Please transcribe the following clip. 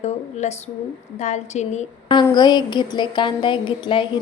लसूण, दालचिनी, वांग एक घेतलंय, कांदा एक घेतलाय.